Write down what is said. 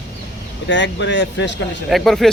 এটা একবারে fresh condition. একবার ফ্রেশ।